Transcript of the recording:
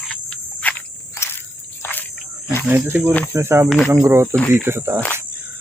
Ito siguro yung sinasabi nilang grotto dito sa taas.